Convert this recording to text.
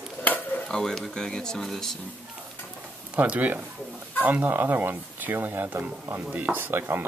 Oh wait, we've got to get some of this in. Oh, do we? On the other one, she only had them on these, like on the.